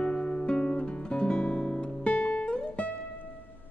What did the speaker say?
(no speech)